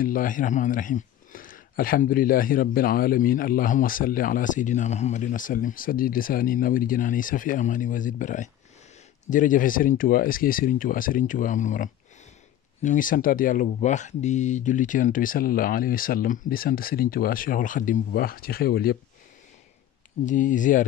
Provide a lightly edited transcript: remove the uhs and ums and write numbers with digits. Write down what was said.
Bismillahi rahmaani rahim. Alhamdulilahi rabbil alamin. Allahuma salli ala sayyidina Muhammadin wa sallim. Sadid lisaani nawir janaani safi amaani wazid baraay. Jërëjëfe Serigne Touba, est-ce que Serigne Touba, Serigne Touba am nu morom. Ñoo ngi santaat Yàlla bu baax, di julli ci Yonent bi sallallahu alayhi wa sallam, di sant Serigne Touba Cheikhul Khadim bu baax ci xéewal yépp, di ziar.